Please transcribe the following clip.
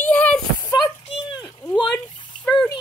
He has fucking 130.